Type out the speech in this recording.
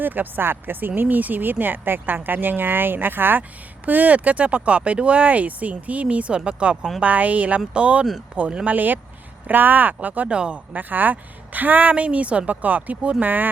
ชกับสัตว์กับสิ่งไม่มีชีวิตเนี่ยแตกต่างกันยังไงนะคะ พืชก็จะประกอบไปด้วยสิ่งที่มีส่วนประกอบของใบลำต้น ผลเมล็ด รากแล้วก็ดอกนะคะ ถ้าไม่มีส่วนประกอบที่พูดมา